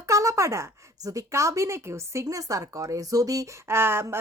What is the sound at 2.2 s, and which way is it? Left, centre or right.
Speech, right.